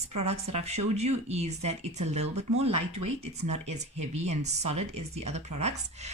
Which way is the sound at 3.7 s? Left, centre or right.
Centre.